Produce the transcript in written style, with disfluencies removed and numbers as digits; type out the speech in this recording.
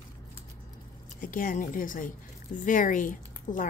Again, it is a very large.